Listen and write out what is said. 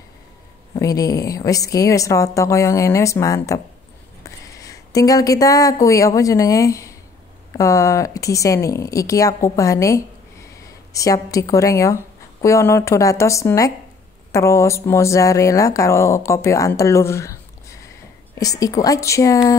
Widih, wis ki wis rata kaya ngene, wis mantep. Tinggal kita kuwi apa jenenge? Diseni. Iki aku bahane siap digoreng ya. Kuwi ono Doritos snack, terus mozzarella karo kopyokan telur. Wis iku aja.